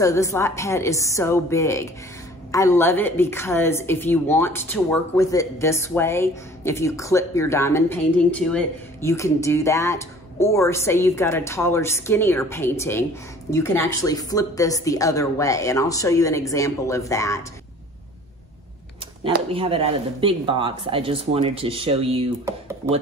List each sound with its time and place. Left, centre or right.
0.0 s speech: centre
19.5 s speech: centre